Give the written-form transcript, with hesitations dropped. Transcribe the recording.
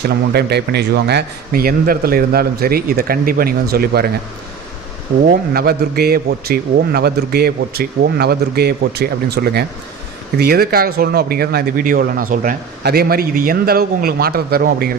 3 time type பண்ணி வச்சுக்கோங்க. நீங்கள் எந்த இடத்துல இருந்தாலும் சரி இதை கண்டிப்பாக நீங்கள் வந்து சொல்லி பாருங்கள். ஓம் நவதுர்க்கையே போற்றி, ஓம் நவதுர்க்கையே போற்றி, ஓம் நவதுர்க்கையே போற்றி அப்படின்னு சொல்லுங்கள். இது எதுக்காக சொல்லணும் அப்படிங்கிறத நான் இந்த வீடியோவில் நான் சொல்கிறேன். அதே மாதிரி இது எந்த அளவுக்கு உங்களுக்கு மாற்றத்தை தரும் அப்படிங்கிறது.